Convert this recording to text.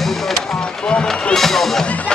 Because on Moments for Children.